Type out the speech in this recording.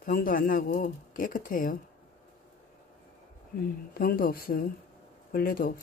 병도 안 나고 깨끗해요. 병도 없어요. 벌레도 없어요.